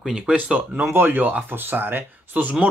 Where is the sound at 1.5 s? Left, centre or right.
Right.